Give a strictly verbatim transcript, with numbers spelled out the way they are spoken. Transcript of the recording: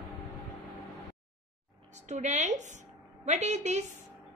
Students, what is this?